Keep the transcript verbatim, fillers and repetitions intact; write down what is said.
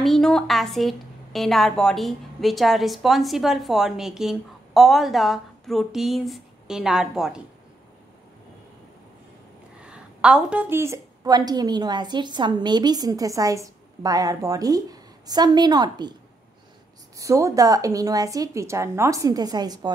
Amino acid in our body which are responsible for making all the proteins in our body. Out of these twenty amino acids, some may be synthesized by our body, some may not be. So the amino acids which are not synthesized by